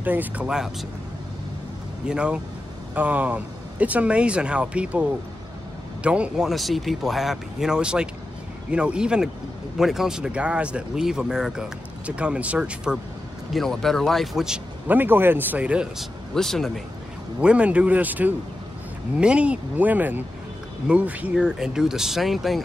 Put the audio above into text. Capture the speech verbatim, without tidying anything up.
Things collapsing. You know, um, it's amazing how people don't want to see people happy. You know, it's like, you know, even when it comes to the guys that leave America to come and search for, you know, a better life, which, let me go ahead and say this. Listen to me. Women do this too. Many women move here and do the same thing.